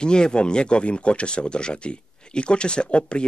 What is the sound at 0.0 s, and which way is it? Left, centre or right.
Speech, left.